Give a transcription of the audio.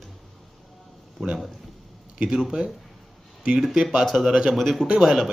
पुण्यामध्ये. किती रुपये? 1.5 ते 5 हजाराच्या मध्ये कुठे व्हायला पाहिजे.